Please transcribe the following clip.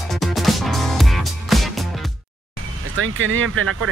Estoy en Kennedy en plena cuarentena.